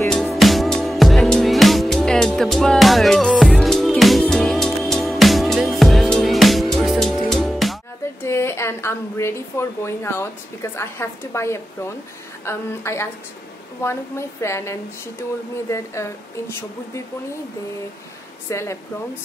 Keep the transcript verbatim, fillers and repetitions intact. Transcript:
And look at the birds. Can you see? Should I zoom or something? Another day and I'm ready for going out because I have to buy apron. Um, I asked one of my friend and she told me that uh, in Shobuj Biponi they sell aprons.